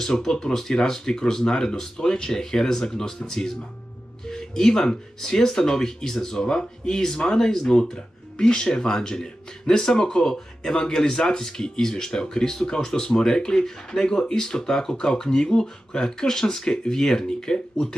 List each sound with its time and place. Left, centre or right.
0.0 s speech: centre